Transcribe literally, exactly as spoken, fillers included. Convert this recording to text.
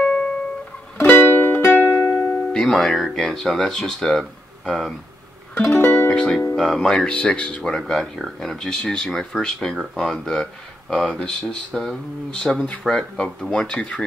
B minor again, so that's just a, um, actually uh, minor six is what I've got here, and I'm just using my first finger on the, uh, this is the seventh fret of the one, two, three.